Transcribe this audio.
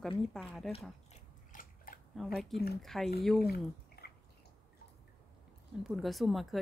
ก็มีปลาด้วยค่ะ เอาไว้กินไข่ยุง อันพุ้นก็ซุมมะเขือ